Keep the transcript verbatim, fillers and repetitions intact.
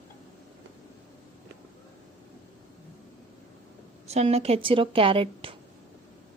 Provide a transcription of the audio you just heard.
ಸಣ್ಣಕ್ಕೆ ಹೆಚ್ಚಿರೋ ಕ್ಯಾರೆಟ್.